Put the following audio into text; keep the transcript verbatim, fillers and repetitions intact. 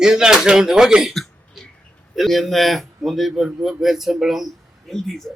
இதுதான் sound. Okay, என்ன முந்திரி பருப்பு, பேரிச்சம்பழம். Healthy sir.